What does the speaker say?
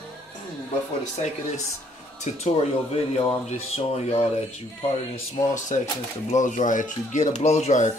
But for the sake of this tutorial video, I'm just showing y'all that you part it in small sections to blow dry it. You get a blow dryer.